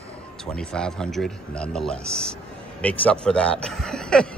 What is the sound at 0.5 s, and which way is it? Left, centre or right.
Speech, centre.